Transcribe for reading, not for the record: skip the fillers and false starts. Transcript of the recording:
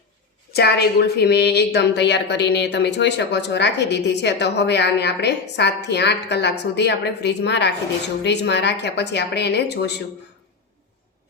ચારેય ગુલ્ફી મેં એકદમ તૈયાર કરીને તમે જોઈ શકો છો રાખી દીધી છે. તો હવે આને આપણે 7થી 8 કલાક સુધી આપણે ફ્રીજમાં રાખી દઈશું. ફ્રીજમાં રાખ્યા પછી આપણે એને જોઈશું.